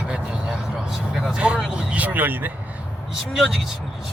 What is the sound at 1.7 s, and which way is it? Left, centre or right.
Speech, right.